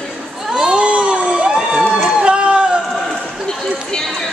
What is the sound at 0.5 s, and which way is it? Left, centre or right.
Crowd, centre.